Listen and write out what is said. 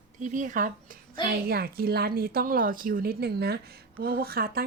พี่ๆครับ ใครอยากกินร้านนี้ต้องรอคิวนิดนึงนะ เพราะว่าพ่อค้าตั้ง